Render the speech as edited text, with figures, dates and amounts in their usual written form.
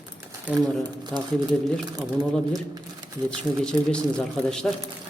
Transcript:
Onları takip edebilir, abone olabilir, iletişime geçebilirsiniz arkadaşlar.